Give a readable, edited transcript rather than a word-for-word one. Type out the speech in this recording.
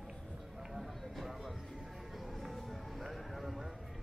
Nada más.